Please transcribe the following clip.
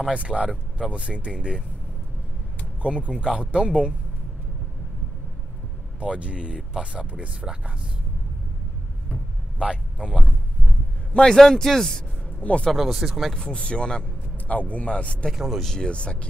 Mais claro para você entender como que um carro tão bom pode passar por esse fracasso. Vai, vamos lá. Mas antes, vou mostrar para vocês como é que funciona algumas tecnologias aqui.